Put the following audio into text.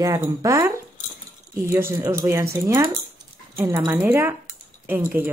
Un par y yo os voy a enseñar en la manera en que yo.